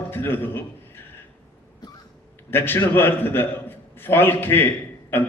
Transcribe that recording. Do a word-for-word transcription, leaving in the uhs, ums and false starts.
ಆಗ್ತಿರೋದು ದಕ್ಷಿಣ ಭಾರತದ ಫಾಲ್ಕೆ ಅಂತ.